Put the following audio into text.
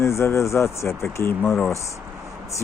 Не зав'язатися, такий мороз.